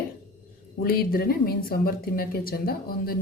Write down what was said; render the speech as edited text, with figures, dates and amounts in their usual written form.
ಹುಳಿ ಇದ್ರೇ ಮೀನು ಸಾಂಬಾರು ತಿನ್ನೋಕ್ಕೆ ಚೆಂದ. ಒಂದು.